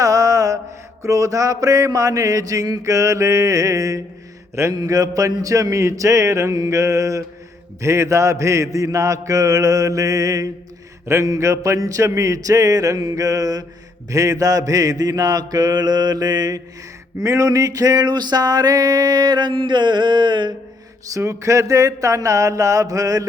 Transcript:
क्रोधा प्रेमाने जिंकले. रंगपंचमीचे रंग भेदाभेदी ना कळले. रंगपंचमीचे रंग भेदाभेदी ना कळले. मिळून खेळू सारे रंग, सुख देताना लाभले.